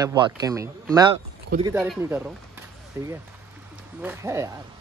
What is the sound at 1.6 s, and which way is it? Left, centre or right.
Speech, centre.